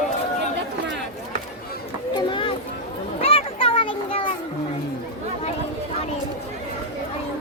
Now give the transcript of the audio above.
Colouring coloring. Orange orange.